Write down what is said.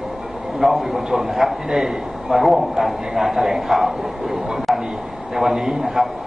พี่น้องสื่อมวลชนนะครับ ที่ได้มาร่วมกันในงานแถลงข่าวผลการนีในวันนี้นะครับ